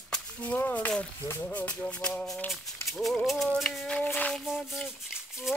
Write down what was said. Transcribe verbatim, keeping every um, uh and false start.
Wara.